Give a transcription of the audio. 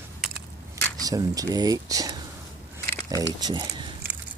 78, 80.